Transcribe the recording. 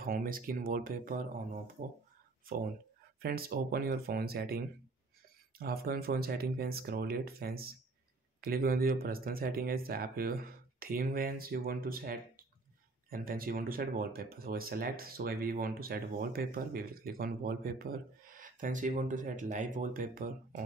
Home screen wallpaper on Oppo phone. Friends, open your phone setting. After in phone setting, friends, scroll it. Friends, click on your personal setting as tap your theme friends you want to set, and friends you want to set wallpaper. So I select. So if we want to set wallpaper, we will click on wallpaper. Friends, we want to set live wallpaper.